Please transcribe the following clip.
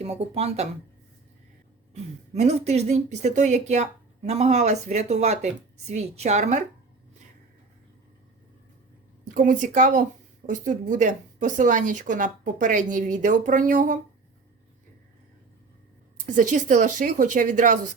Окупантам. Минув тиждень після того, як я намагалась врятувати свій чармер. Кому цікаво, ось тут буде посиланнячко на попереднє відео про нього. Зачистила шию, хоча відразу